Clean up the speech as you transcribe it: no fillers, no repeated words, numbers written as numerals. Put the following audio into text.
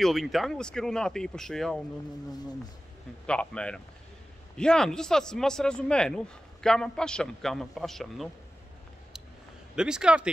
Viņi te angliski runāt īpaši, jā, un tā apmēram. Jā, nu tas tāds mazs rezumē, nu, kā man pašam, nu. Da viss kārtībā.